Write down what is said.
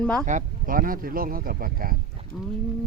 บ่ ครับ ตอนเฮาสิลงเฮาก็ประกาศ อื